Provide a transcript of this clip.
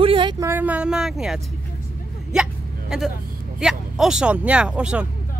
Hoe die heet, maar maakt niet uit. Ja, ja, Ossan. Ja, Ossan.